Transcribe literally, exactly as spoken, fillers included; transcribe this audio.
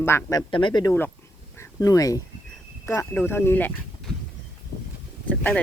บากแต่แต่ไม่ไปดูหรอก เหนื่อย ก็ดูเท่านี้แหละ ตั้งแต่